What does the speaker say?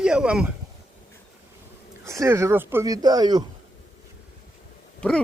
Я вам все ж розповідаю про